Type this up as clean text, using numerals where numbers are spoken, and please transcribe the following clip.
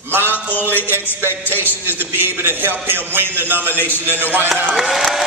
My only expectation is to be able to help him win the nomination in the White House.